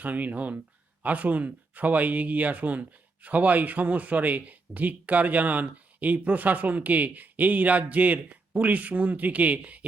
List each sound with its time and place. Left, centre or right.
0.0 s speech: right